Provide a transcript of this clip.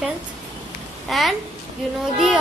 And you know the